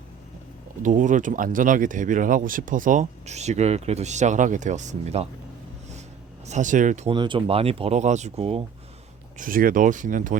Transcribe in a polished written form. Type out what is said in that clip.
노후를 좀 안전하게 대비를 하고 싶어서 주식을 그래도 시작을 하게 되었습니다. 사실 돈을 좀 많이 벌어가지고 주식에 넣을 수 있는 돈이